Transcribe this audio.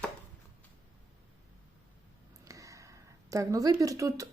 Так, ну вибір тут.